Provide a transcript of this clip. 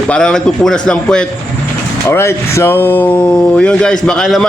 Parang nagpupunas ng puwet. Alright, so yun guys, baka naman.